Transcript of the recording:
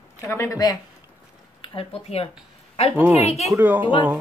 잠깐만, baby. I'll put here. I'll put here, Iki. 그래요. You want?